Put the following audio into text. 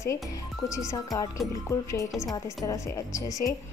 से कुछ हिस्सा काट के बिल्कुल ट्रे के साथ इस तरह से अच्छे से।